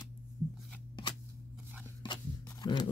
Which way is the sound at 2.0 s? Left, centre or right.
Centre.